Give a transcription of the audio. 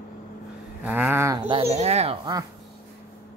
ได้แล้วอ่ะ